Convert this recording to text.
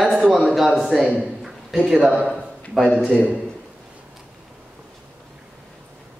That's the one that God is saying, pick it up by the tail.